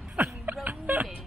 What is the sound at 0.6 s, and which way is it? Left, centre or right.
Music, right.